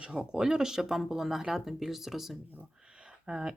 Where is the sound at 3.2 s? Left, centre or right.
Centre.